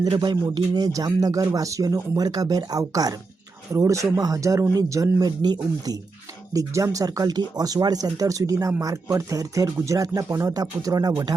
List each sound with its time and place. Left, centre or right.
0.1 s speech: right
3.7 s speech: right
6.5 s speech: right
7.3 s speech: right